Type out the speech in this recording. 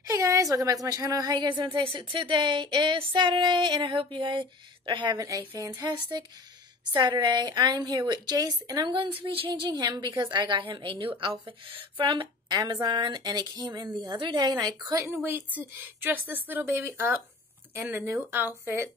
Hey guys, welcome back to my channel. How you guys doing today? So today is Saturday, and I hope you guys are having a fantastic Saturday. I'm here with Jayse, and I'm going to be changing him because I got him a new outfit from Amazon, and it came in the other day, and I couldn't wait to dress this little baby up in the new outfit.